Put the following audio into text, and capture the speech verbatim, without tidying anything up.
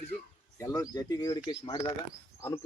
ಎಲ್ಲರೂ ಜೊತೆಗೆ ಕೇಸ್ ಮಾಡಿದಾಗ ಅನುಕೂಲ.